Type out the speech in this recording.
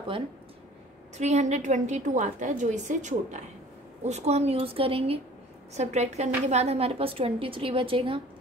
पर 322 आता है जो इससे छोटा है, उसको हम यूज़ करेंगे। सब्ट्रैक्ट करने के बाद हमारे पास 23 बचेगा।